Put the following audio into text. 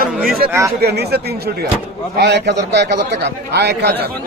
নিচে 300 টাকা, নিচে 300 টাকা। 1000 1000 টাকা, 1000।